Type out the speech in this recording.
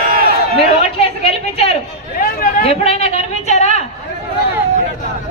మీరు ఓట్లేసి గెలిపించారు, ఎప్పుడైనా కనిపించారా?